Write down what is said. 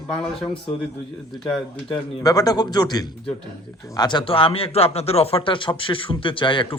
বাংলাদেশ এবং সৌদি দুইটা নিয়ম। ব্যাপারটা খুব জটিল। জটিল, জটিল। আচ্ছা, তো আমি একটু আপনাদের অফারটা সবশেষ শুনতে চাই, একটু।